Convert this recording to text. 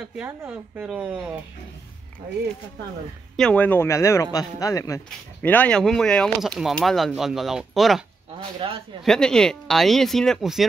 Pero ahí pasándolo. Qué bueno, me alegro, pues, dale, pues. Mira, ya fuimos, ya llevamos a tu mamá, la doctora. Ajá, gracias. Fíjate que ahí sí le pusieron.